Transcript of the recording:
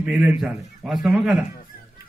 మేలేం చాలే. వాస్తవమా కదా?